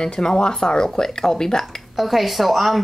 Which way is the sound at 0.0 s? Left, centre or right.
Left.